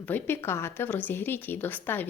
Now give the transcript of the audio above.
Випікати в розігрітій до 100.